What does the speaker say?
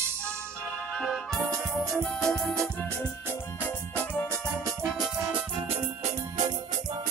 (no speech)